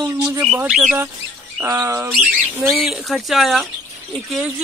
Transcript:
मुझे बहुत ज़्यादा नहीं खर्चा आया। ये केज।